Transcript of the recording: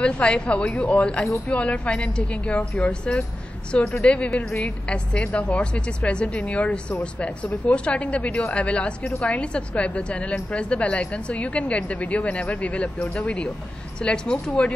Level 5, how are you all? I hope you all are fine and taking care of yourself. So today we will read essay The Horse, which is present in your resource pack. So before starting the video, I will ask you to kindly subscribe the channel and press the bell icon so you can get the video whenever we will upload the video. So let's move toward